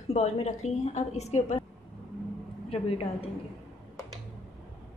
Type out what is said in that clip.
Bowl में रख ली हैं। अब इसके ऊपर रबड़ी डाल देंगे।